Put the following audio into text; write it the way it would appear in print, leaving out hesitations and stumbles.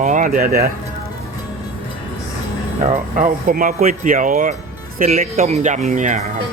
อ๋อเดี๋ยวเดี๋ยว เอาผมเอาก๋วยเตี๋ยวเส้นเล็กต้มยำเนี่ยครับ